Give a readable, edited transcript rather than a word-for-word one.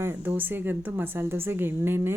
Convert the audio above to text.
ದೋಸೆಗಂತೂ ಮಸಾಲೆ ದೋಸೆಗೆ ಎಣ್ಣೆನೇ.